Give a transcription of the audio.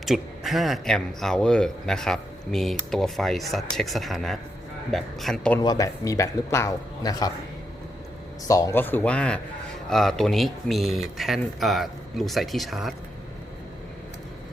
0.5 แอมป์ hour นะครับ มีตัวไฟซัดเช็คสถานะแบบขั้นต้นว่าแบตมีแบตหรือเปล่านะครับ 2 ก็คือว่า ตัวนี้มีแท่น รูใส่ที่ชาร์จ